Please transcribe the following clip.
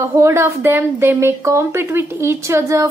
Hold of them. They may compete with each other.